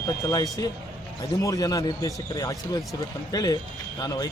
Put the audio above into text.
ಚಲಾಯಿಸಿ 13 ಜನ ನಿರ್ದೇಶಕರಿಗೆ ಆಶೀರ್ವದಿಸಬೇಕಂತೇಳಿ ನಾನು.